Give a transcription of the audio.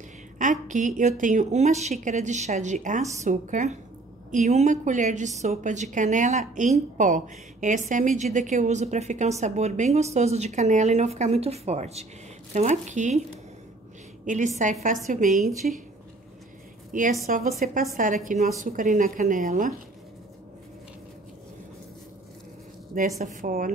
Aqui eu tenho uma xícara de chá de açúcar e uma colher de sopa de canela em pó. Essa é a medida que eu uso para ficar um sabor bem gostoso de canela e não ficar muito forte. Então, aqui ele sai facilmente e é só você passar aqui no açúcar e na canela, dessa forma.